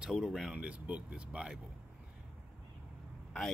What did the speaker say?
Tote around this book, this Bible. I